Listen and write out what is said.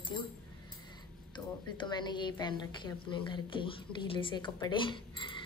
तो अभी तो मैंने यही पहन रखे हैं अपने घर के ढीले से कपड़े।